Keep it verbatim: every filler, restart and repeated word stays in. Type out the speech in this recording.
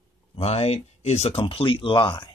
right, is a complete lie.